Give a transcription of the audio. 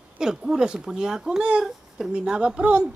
El cura se ponía a comer, terminaba pronto.